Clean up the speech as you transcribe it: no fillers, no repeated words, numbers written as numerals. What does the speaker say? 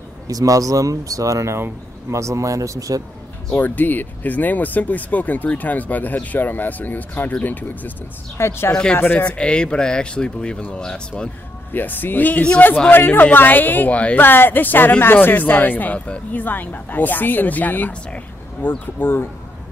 He's Muslim, so I don't know, Muslim land or some shit. Or D, his name was simply spoken 3 times by the head Shadow Master and he was conjured into existence. Head Shadow Master. Okay, but it's A, but I actually believe in the last one. Yeah, C. He was born in Hawaii, but the Shadow Master said his name. About that. He's lying about that. yeah, so Well, C and D Shadow Master. were.